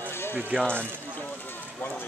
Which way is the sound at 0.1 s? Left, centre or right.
Left.